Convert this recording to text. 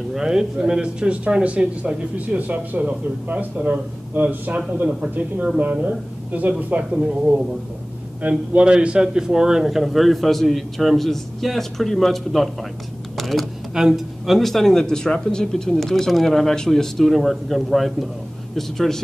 Right? I mean, it's just trying to see, just like if you see a subset of the requests that are sampled in a particular manner, does that reflect on the overall workload? And what I said before in kind of very fuzzy terms is yes, pretty much, but not quite, right? And understanding the discrepancy between the two is something that I'm actually a student working on right now, is to try to see.